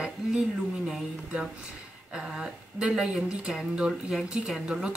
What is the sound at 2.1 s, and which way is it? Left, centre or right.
Speech, centre.